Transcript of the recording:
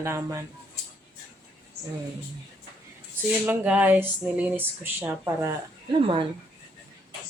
Halaman. So yun lang guys, nilinis ko siya para naman.